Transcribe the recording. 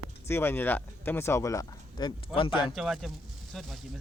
ซื้อไว้นี่ละแต่มื้อเช้าพุ่นละแต่ก่อนเที่ยง จะว่าจะสวดมากิน.